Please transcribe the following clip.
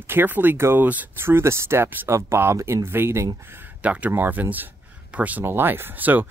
Carefully goes through the steps of Bob invading Dr. Marvin's personal life. So